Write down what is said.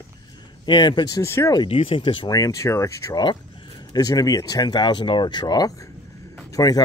But sincerely, do you think this Ram TRX truck is going to be a $10,000 truck? $20,000?